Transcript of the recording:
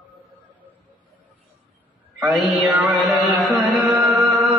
حي على الفلاح.